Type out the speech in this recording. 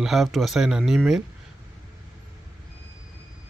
Have to assign an email.